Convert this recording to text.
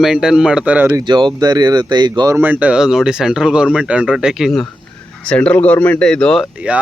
Maintain ಮಾಡ್ತಾರೆ, ಅವ್ರಿಗೆ ಜವಾಬ್ದಾರಿ ಇರುತ್ತೆ. ಈ ಗೌರ್ಮೆಂಟ್ ನೋಡಿ, central government undertaking, central ಗೌರ್ಮೆಂಟೇ ಇದು.